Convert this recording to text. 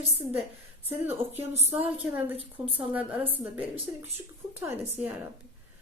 İçerisinde senin okyanuslar kenarındaki kumsalların arasında benim senin küçük bir kum tanesi ya Rabbi.